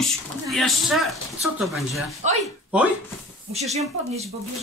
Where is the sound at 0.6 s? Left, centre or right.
Centre.